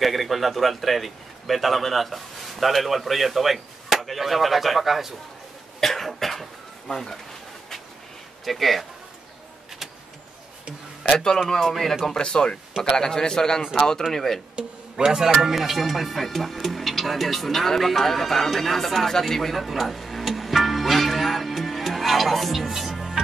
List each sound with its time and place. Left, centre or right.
0.0 s a man's voice: centre
5.8 s cough: centre
6.9 s a man's voice: centre
8.5 s a man's voice: centre
11.1 s a man's voice: centre
12.1 s a man's voice: centre
14.1 s a man's voice: centre
14.5 s speech: right; by 23.1 s centre